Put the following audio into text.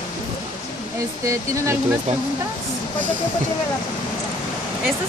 ¿Tienen algunas preguntas? ¿Cuánto tiempo tiene la Esta